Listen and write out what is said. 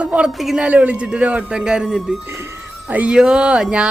പുറത്തേക്ക് നില വിളിച്ചിട്ട് ഒരു ഓട്ടം കരഞ്ഞിട്ട്. അയ്യോ, ഞാൻ.